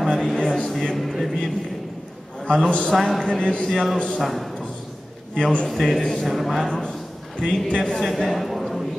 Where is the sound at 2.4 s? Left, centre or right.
Left.